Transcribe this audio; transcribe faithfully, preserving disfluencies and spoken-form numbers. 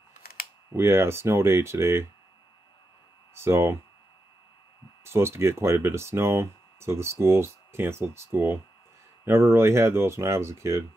We had a snow day today, so supposed to get quite a bit of snow, so the schools canceled school. Never really had those when I was a kid.